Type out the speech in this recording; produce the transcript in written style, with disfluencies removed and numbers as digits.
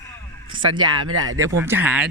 สัญญาไม่ได้ เดี๋ยวผมจะหา